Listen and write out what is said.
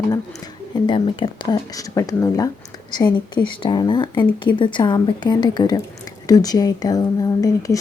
കാരണം എന്റെ അമ്മയ്ക്ക് അത്ര ഇഷ്ടപ്പെട്ടൊന്നുമില്ല. പക്ഷേ എനിക്കിഷ്ടമാണ്. എനിക്കിത് ചാമ്പക്കേന്റെ ഒക്കെ ഒരു രുചിയായിട്ടാണ് തോന്നുന്നത്. അതുകൊണ്ട് എനിക്ക്.